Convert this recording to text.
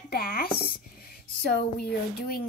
Bass. So we are doing